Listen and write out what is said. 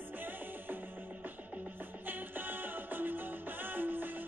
And I wanna go back to.